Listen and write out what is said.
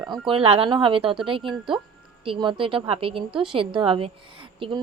করে লাগানো হবে ততটাই কিন্তু ঠিকমতো এটা ভাপে কিন্তু সেদ্ধ হবে। ঠিক।